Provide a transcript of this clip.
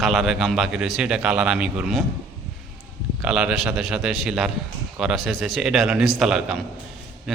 কালারের কাম বাকি রয়েছে, এটা কালার আমি করবো। কালারের সাথে সাথে শিলার করা শেষ হয়েছে। এটা হলো নিচতলার কাম।